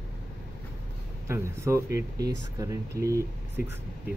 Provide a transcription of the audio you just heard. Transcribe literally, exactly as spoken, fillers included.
Okay, so it is currently six fifty.